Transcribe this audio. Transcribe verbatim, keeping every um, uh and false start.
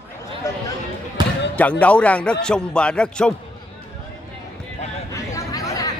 Trận đấu đang rất sung và rất sung.